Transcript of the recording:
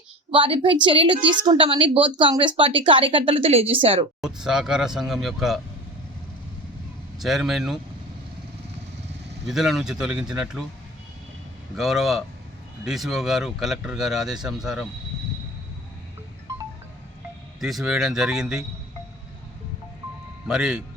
వారిపై చర్యలు తీసుకుంటామని బోత్ కాంగ్రెస్ పార్టీ కార్యకర్తలు తెలియజేశారు. బోత్ సహకార సంఘం యొక్క చైర్మన్ను విధుల నుంచి తొలగించినట్లు గౌరవ డీసీఓ గారు, కలెక్టర్ గారి ఆదేశానుసారం తీసివేయడం జరిగింది. మరి.